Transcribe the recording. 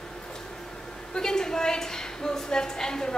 We can divide both left and the